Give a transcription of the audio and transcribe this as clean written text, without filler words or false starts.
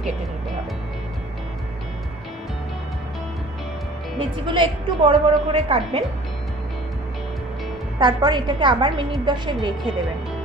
কেটে নিতে হবে। লেচিগুলো একটু বড় বড় করে কাটবেন। তারপর এটাকে আবার মিনিট 10 রেখে দেবেন।